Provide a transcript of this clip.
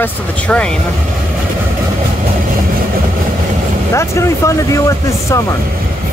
Rest of the train. That's gonna be fun to deal with this summer.